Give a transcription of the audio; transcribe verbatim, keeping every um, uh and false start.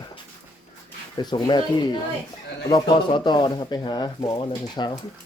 ไปส่งแม่ที่รพสตนะครับไปหาหมอนะเช้า